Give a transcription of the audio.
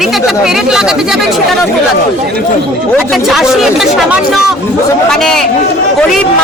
একটা পেরেক লাগাতে যাবেন, সেখানেও তোলা তুলবে। একটা চাষি, একটা সামান্য মানে গরিব।